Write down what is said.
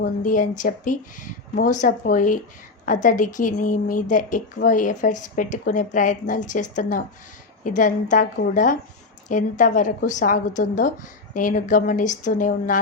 ఉంది అని చెప్పి మోసపోయి అతడికి నీ మీద ఎక్కువ ఎఫర్ట్స్ పెట్టుకునే ప్రయత్నాలు చేస్తున్నావు. ఇదంతా కూడా ఎంతవరకు సాగుతుందో నేను గమనిస్తూనే ఉన్నాను.